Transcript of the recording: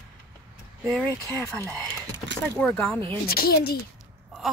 Very carefully. It's like origami, isn't It's it? candy.